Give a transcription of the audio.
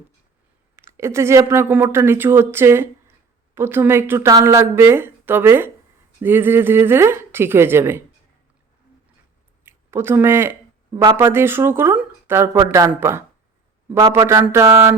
এতে যে আপনার কোমরটা নিচু হচ্ছে, প্রথমে একটু টান লাগবে, তবে ধীরে ধীরে ধীরে ধীরে ঠিক হয়ে যাবে। প্রথমে বাঁ পা দিয়ে শুরু করুন, তারপর ডান পা। বাঁ পা টান টান।